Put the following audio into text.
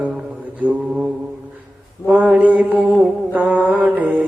કમજોર. વાણી મુક્તાને.